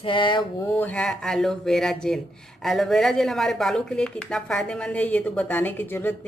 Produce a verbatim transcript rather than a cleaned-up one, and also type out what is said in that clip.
है वो है aloe vera gel. Aloe vera gel हमारे बालों के लिए कितना फ़ायदेमंद है ये तो बताने की ज़रूरत।